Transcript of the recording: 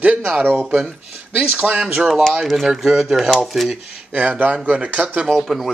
Did not open. These clams are alive and they're good, they're healthy, and I'm going to cut them open with